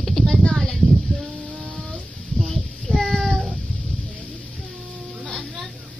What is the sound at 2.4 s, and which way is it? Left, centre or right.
Child singing, centre.